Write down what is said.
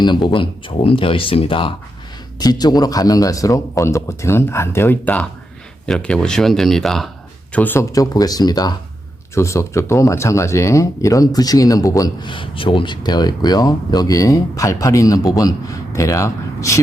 있는 부분 조금 되어 있습니다. 뒤쪽으로 가면 갈수록 언더코팅은 안 되어 있다. 이렇게 보시면 됩니다. 조수석 쪽 보겠습니다. 조수석 쪽도 마찬가지 이런 부싱 있는 부분 조금씩 되어 있고요. 여기 발팔이 있는 부분 대략